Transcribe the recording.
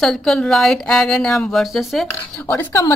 Circle, right, egg and M words जैसे। और इसका।